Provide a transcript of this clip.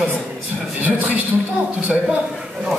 Je triche tout le temps, tu le savais pas?